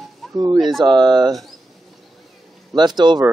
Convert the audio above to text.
Who is left over.